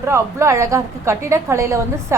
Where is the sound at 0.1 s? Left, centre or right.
Centre.